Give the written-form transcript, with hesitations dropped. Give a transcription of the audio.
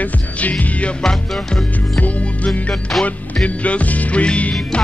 SG about to hurt you fools in that what industry.